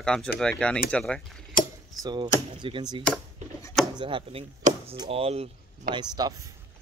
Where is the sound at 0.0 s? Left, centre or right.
Centre.